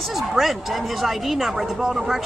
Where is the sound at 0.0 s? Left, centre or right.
Centre.